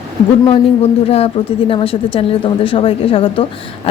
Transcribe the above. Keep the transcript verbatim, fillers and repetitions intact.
Good morning বন্ধুরা, প্রতিদিন আমার সাথে চ্যানেলে তোমাদের সবাইকে স্বাগত।